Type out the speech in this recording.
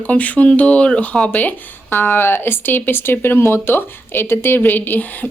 এরকম সুন্দর হবে স্টেপ স্টেপের মতো। এটাতে রেডি।